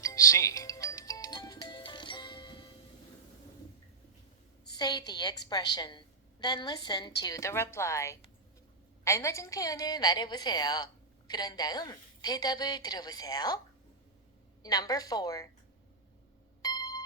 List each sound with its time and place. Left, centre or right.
0.0 s music: centre
4.8 s a woman's voice: centre
14.6 s a woman's voice: centre
16.6 s a sound: centre